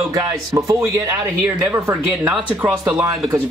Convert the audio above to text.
Guys, before we get out of here, never forget not to cross the line, because if